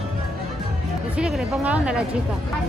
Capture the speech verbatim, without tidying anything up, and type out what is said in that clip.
Decirle que le ponga onda a la chica.